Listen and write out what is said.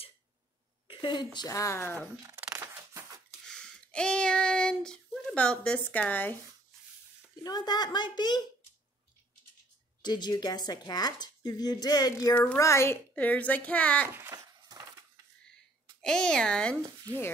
Good job. And what about this guy? Do you know what that might be? Did you guess a cat? If you did, you're right. There's a cat. And here.